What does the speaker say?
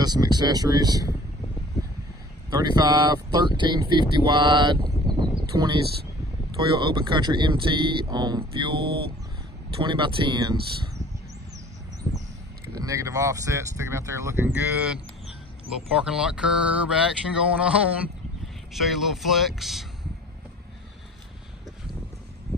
Some accessories. 35, 1350 wide, 20s, Toyo Open Country MT on fuel, 20 by 10s. Got the negative offset sticking out there looking good. A little parking lot curb action going on. Show you a little flex.